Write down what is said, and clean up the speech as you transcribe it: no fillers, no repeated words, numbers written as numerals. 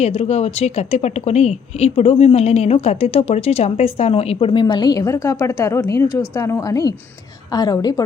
ఎదురుగా వచ్చి కత్తి పట్టుకొని, ఇప్పుడు మిమ్మల్ని నేను కత్తితో పొడిచి చంపేస్తాను, ఇప్పుడు మిమ్మల్ని ఎవరు కాపాడతారో నేను చూస్తాను అని ఆ రౌడీ.